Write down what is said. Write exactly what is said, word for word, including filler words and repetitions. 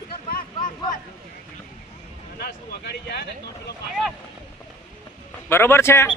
બરોબર છે.